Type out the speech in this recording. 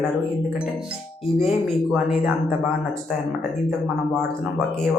ఎందుకంటే ఇవే మీకు అనేది అంత బాగా నచ్చుతాయి అన్నమాట. దీంట్లో మనం వాడుతున్నాం ఒకే.